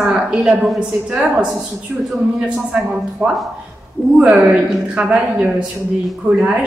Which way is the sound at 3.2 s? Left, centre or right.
Right.